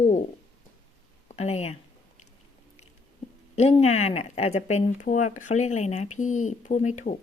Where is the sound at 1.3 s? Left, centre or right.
Left.